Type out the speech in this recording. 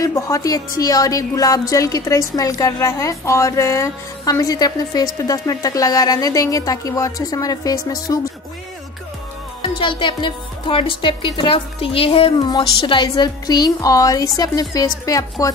बहुत ही अच्छी है और ये गुलाब जल की तरह स्मेल कर रहा है। और हम इसी तरह अपने फेस पे 10 मिनट तक लगा रहने देंगे ताकि वो अच्छे से हमारे फेस में सूख। हम चलते हैं अपने थर्ड स्टेप की तरफ। तो ये है मॉइस्चराइज़र क्रीम और इसे अपने फेस पे आपको।